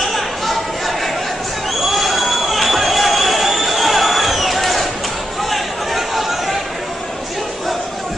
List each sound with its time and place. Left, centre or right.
0.0 s chatter: centre
1.9 s a sound: centre
5.5 s chatter: centre